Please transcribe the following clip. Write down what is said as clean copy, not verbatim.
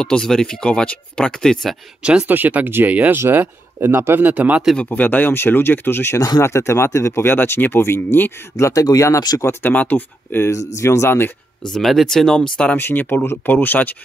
To zweryfikować w praktyce. Często się tak dzieje, że na pewne tematy wypowiadają się ludzie, którzy się na te tematy wypowiadać nie powinni. Dlatego ja na przykład tematów związanych z medycyną staram się nie poruszać.